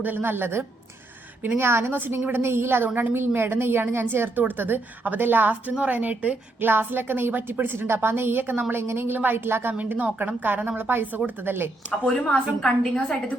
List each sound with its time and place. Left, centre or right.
0.2 s a woman's voice: right
6.6 s a woman's voice: right
8.7 s a woman's voice: right
9.1 s a woman's voice: right
10.0 s a woman's voice: right
11.9 s a woman's voice: left